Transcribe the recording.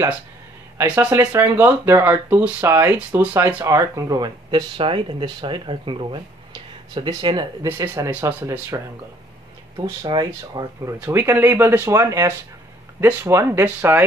Class, isosceles triangle, there are two sides. Two sides are congruent. This side and this side are congruent. So this is an isosceles triangle. Two sides are congruent. So we can label this one as this one, this side.